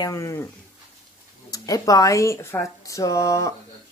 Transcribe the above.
E poi faccio.